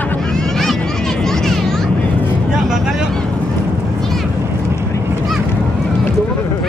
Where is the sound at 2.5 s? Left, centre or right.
Centre.